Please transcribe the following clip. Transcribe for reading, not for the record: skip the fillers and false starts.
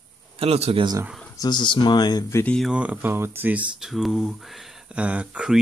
Hello together. This is my video about these two Cree.